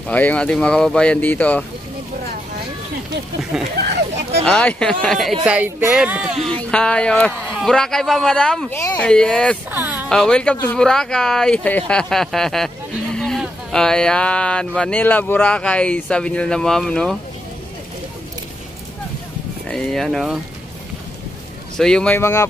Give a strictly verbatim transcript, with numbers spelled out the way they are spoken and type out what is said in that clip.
Ay, yung ating mga kababayan dito. Oh. Ay, excited. Ay, oh. Boracay ba, madam? Yes. Yes. Uh, welcome to Boracay. Ayan, Manila, Boracay, sabi nila na ma'am, no? Ayan, oh. So yung may mga